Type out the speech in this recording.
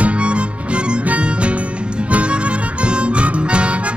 (no speech)